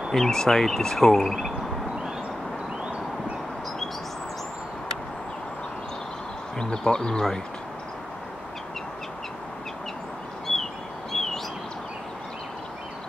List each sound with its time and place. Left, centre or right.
0.1 s speech: centre
6.6 s speech: centre
11.1 s bird: centre